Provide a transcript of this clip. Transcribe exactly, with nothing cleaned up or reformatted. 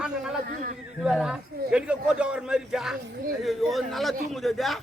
நல்லா தூங்கிட்டு வேற. எனக்கு கோட்டை வர மாதிரி இருந்துச்சா? ஐயோ, நல்லா தூங்குது அது.